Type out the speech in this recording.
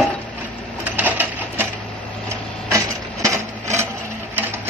(no speech)